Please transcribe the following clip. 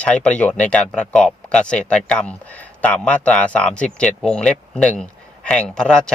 ช้ประโยชน์ในการประกอบเกษตรกรรม ตามมาตรา 37 วงเล็บ 1 แห่งพระราช